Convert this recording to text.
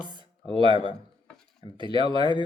Леви. Для левів.